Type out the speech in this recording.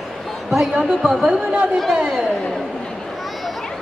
भैया तो बबल बना देता है।